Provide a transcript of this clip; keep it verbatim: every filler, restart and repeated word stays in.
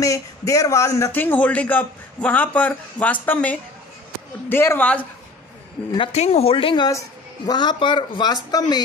में there was nothing holding up, वहाँ पर वास्तव में there was nothing holding us, वहाँ पर वास्तव में।